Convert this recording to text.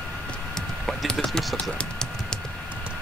Why did you dismiss us then?